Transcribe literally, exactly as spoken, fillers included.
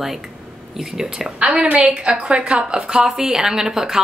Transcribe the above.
Like, you can do it too. I'm gonna make a quick cup of coffee and I'm gonna put